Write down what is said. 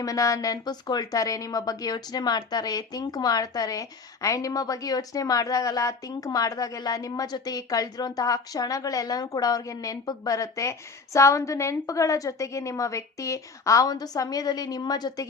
ನಿಮ್ಮನ್ನ ನೆನಪಿಸ್ಕೊಳ್ತಾರೆ, ನಿಮ್ಮ ಬಗ್ಗೆ ಯೋಚನೆ ಮಾಡ್ತಾರೆ, ಥಿಂಕ್ ಮಾಡ್ತಾರೆ. ಆ್ಯಂಡ್ ನಿಮ್ಮ ಬಗ್ಗೆ ಯೋಚನೆ ಮಾಡಿದಾಗೆಲ್ಲ, ಥಿಂಕ್ ಮಾಡಿದಾಗೆಲ್ಲ ನಿಮ್ಮ ಜೊತೆಗೆ ಕಳೆದಿರುವಂತಹ ಕ್ಷಣಗಳೆಲ್ಲನೂ ಕೂಡ ಅವ್ರಿಗೆ ನೆನಪಿಗೆ ಬರುತ್ತೆ. ಸೊ ಆ ಒಂದು ನೆನಪುಗಳ ಜೊತೆಗೆ ನಿಮ್ಮ ವ್ಯಕ್ತಿ ಆ ಒಂದು ಸಮಯದಲ್ಲಿ ನಿಮ್ಮ ಜೊತೆಗೆ.